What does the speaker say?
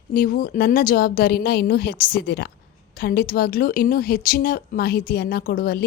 ನೀವು ನನ್ನ ಜವಾಬ್ದಾರಿನ ಇನ್ನೂ ಹೆಚ್ಚಿಸಿದ್ದೀರ. ಖಂಡಿತವಾಗ್ಲೂ ಇನ್ನೂ ಹೆಚ್ಚಿನ ಮಾಹಿತಿಯನ್ನು ಕೊಡುವಲ್ಲಿ.